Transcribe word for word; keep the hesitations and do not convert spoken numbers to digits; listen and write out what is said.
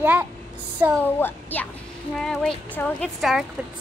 Yet, so yeah, I'm gonna wait till it gets dark, but it's